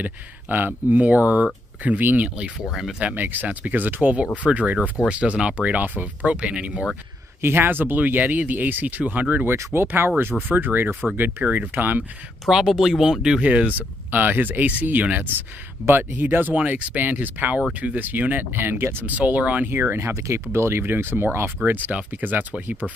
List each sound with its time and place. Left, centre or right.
0.0 s speech: right; by 3.0 s centre
3.0 s speech: right
7.4 s speech: right
12.4 s speech: centre
13.4 s speech: centre
19.7 s speech: right